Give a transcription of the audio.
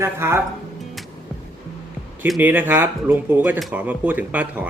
นะครับ คลิปนี้นะครับลุงภูก็จะขอมาพูดถึงป้าถอ